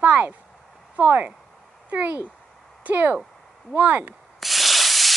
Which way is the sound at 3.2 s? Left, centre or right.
Centre.